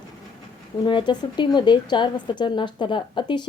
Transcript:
उन्हाळ्याच्या सुट्टीमध्ये 4 वाजताच्या नाश्त्याला अतिशय.